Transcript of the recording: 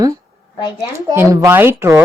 By them. In white.